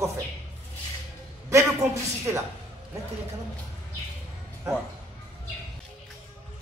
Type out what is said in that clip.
Kɔfɛ bɛɛ bɛ complicité la, ne tɛ kalama. Ouais.